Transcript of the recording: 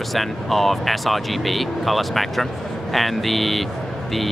of sRGB color spectrum, and the